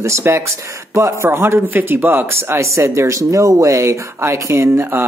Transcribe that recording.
The specs, but for 150 bucks, I said there's no way I can